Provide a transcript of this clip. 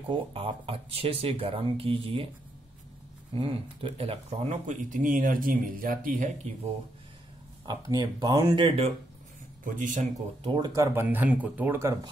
को आप अच्छे से गर्म कीजिए, तो इलेक्ट्रॉनों को इतनी एनर्जी मिल जाती है कि वो अपने बाउंडेड पोजीशन को तोड़कर, बंधन को तोड़कर।